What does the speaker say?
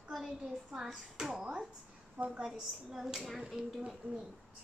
Got to do fast forwards. We're going to slow down and do it neat.